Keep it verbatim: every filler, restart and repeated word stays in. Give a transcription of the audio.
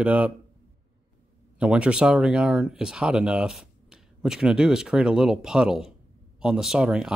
It up. Now once your soldering iron is hot enough, what you're gonna do is create a little puddle on the soldering